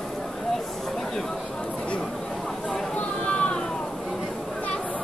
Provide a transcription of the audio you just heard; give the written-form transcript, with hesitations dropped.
Yes, thank you.